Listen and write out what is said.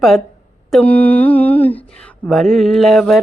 பத்தும் வல்லவர்.